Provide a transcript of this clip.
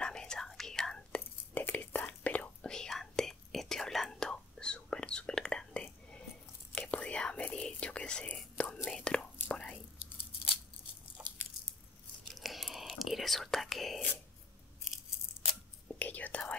Una mesa gigante de cristal, pero gigante, estoy hablando súper, súper grande, que podía medir, yo qué sé, 2 metros por ahí. Y resulta que yo estaba